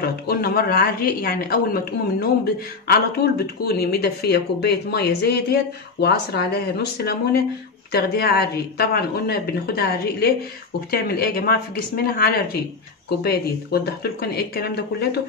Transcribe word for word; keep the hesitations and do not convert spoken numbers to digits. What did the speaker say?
قلنا مرة على الريق، يعني أول ما تقومي من النوم ب... على طول بتكوني مدفيه كوباية مية زي ديت وعصر عليها نص ليمونه بتاخديها على الريق. طبعا قلنا بناخدها على الريق ليه وبتعمل إيه يا جماعة في جسمنا على الريق الكوباية ديت. وضحت لكم إيه الكلام ده كلته.